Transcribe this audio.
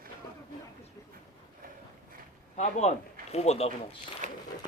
4번. 5번 나구나.